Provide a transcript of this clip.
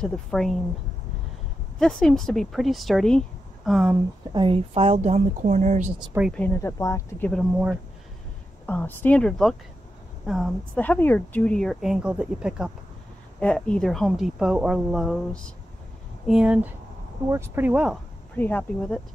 To the frame. This seems to be pretty sturdy. I filed down the corners and spray painted it black to give it a more standard look. It's the heavier dutier angle that you pick up at either Home Depot or Lowe's, and it works pretty well. Pretty happy with it.